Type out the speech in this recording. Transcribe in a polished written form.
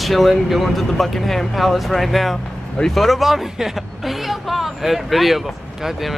Chilling, going to the Buckingham Palace right now. Are you photobombing? Yeah. Video bomb. And video bomb. God damn it.